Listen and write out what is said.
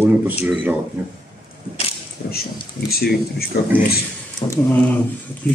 Пассажир жалоб нет. Хорошо. Алексей Викторович, как у вас?